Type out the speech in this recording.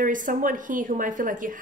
There is someone here whom I feel like you